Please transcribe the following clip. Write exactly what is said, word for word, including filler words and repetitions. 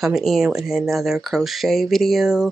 Coming in with another crochet video.